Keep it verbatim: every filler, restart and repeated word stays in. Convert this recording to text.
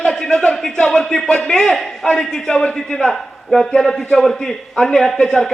नजर तिच्यावरती पडली आणि तिच्यावरती तिनं त्यानं तिच्यावरती अन्याय अत्याचार.